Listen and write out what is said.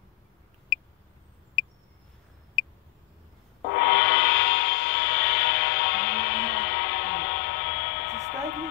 Het is stadig.